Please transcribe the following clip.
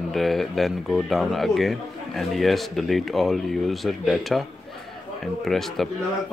then go down again and yes, delete all user data and press the